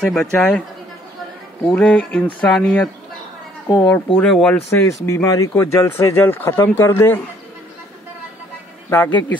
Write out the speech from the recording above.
से बचाए, पूरे इंसानियत को और पूरे वर्ल्ड से इस बीमारी को जल्द से जल्द ख़त्म कर दे, ताकि।